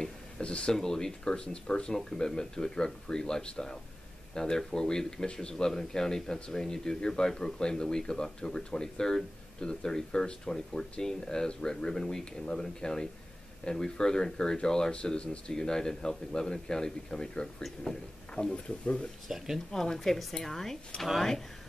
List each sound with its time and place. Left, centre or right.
0.4 s speech: left
0.7 s speech: centre
19.2 s speech: centre
19.7 s speech: centre